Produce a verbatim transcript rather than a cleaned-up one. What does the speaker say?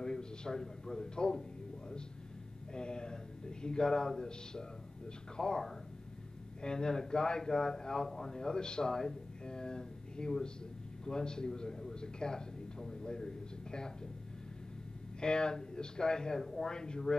He was a sergeant. My brother told me he was, and he got out of this uh, this car, and then a guy got out on the other side, and he was, Glenn said he was a, was a captain. He told me later he was a captain. And this guy had orange, red.